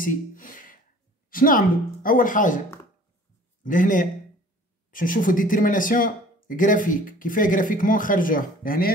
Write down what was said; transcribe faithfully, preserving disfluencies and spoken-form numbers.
C. شنو نعملوا؟ أول حاجة لهنا باش نشوفوا détermination graphique، كيفاه graphiquement خرجوه لهنا.